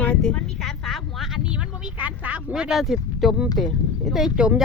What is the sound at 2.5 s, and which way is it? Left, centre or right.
Speech, centre.